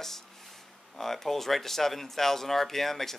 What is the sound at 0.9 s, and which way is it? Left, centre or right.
Speech, centre.